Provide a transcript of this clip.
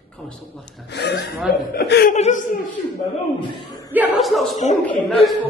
Come on, stop laughing at me. I just shoot my own. Yeah, that's not spunking, that's.